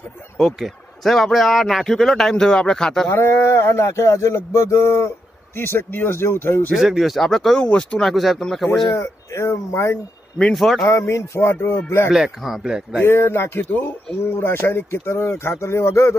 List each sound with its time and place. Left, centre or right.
1.0 s a man's voice: centre
3.1 s a sound: left
5.6 s speech: left
6.7 s a man's voice: centre
8.0 s a man's voice: centre
8.9 s a sound: left
10.5 s a man's voice: centre
10.9 s speech: left
12.1 s a man's voice: centre
13.0 s speech: left